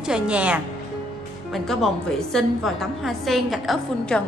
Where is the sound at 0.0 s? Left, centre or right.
Centre.